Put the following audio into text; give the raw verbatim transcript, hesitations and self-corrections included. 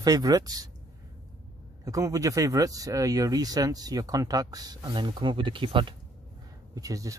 Favorites. You come up with your favorites, uh, your recents, your contacts, and then you come up with the keypad, which is this.